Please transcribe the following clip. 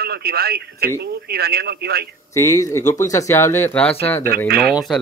Monsiváis, Sí. Jesús y Daniel Monsiváis. Sí, el grupo Insaciable, raza de Reynosa.